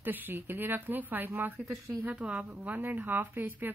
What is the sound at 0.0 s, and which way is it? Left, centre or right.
Speech, right.